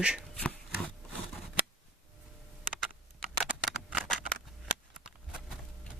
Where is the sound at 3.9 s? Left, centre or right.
Centre.